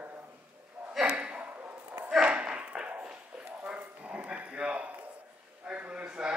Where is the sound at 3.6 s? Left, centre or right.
Right.